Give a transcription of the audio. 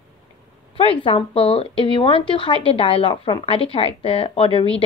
For example, if you want to hide the dialogue from other character or the reader